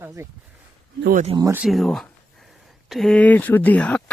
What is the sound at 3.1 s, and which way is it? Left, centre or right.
Speech, left.